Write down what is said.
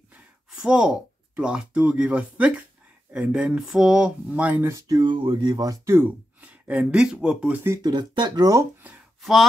4 plus 2 give us 6, and then 4 minus 2 will give us 2. And this will proceed to the third row. 5.